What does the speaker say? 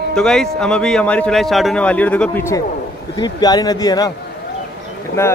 तो गाइस हम अभी हमारी चढ़ाई स्टार्ट होने वाली है और देखो पीछे इतनी प्यारी नदी है ना, इतना।